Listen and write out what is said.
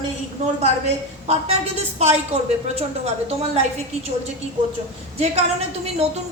Ignore বাড়বে, partner কিন্তু spy করবে প্রচণ্ডভাবে তোমার লাইফে কি চলছে, কি করছো, যে কারণে তুমি নতুন।